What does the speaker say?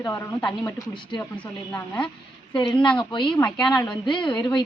வரணும், தண்ணி மட்டும் குடிச்சிட்டு அப்படின்னு சொல்லியிருந்தாங்க. சரின்னு நாங்கள் போய் மக்காநாள் வந்து வெறும்.